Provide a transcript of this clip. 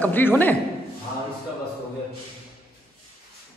Complete होने? हाँ, इसका बस हो गया।